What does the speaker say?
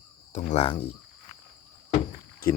ต้องล้างอีก กิน